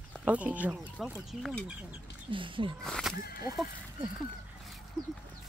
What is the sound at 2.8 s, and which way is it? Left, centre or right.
Speech, centre.